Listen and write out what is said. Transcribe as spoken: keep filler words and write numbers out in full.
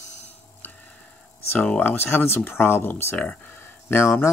So I was having some problems there. Now, I'm not